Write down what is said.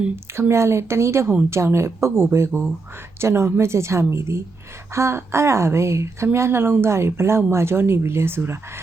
ခမည်းလဲတနည်းတဖုံကြောင်တဲ့ပုဂ္ဂိုလ်ပဲကိုကျွန်တော်မှတ်ချက်ချမိသည်။ဟာအဲ့ဒါပဲခမည်းနှလုံးသားတွေဘလောက်မာကျောနေပြီလဲဆိုတာ။